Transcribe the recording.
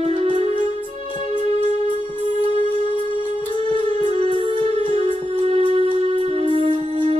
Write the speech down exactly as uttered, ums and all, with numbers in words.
(no speech)